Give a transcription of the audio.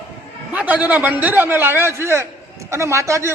માતાજીના મંદિરે અમે લાવ્યા છીએ અને માતાજી.